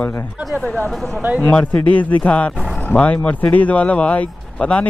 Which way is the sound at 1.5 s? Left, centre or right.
Left.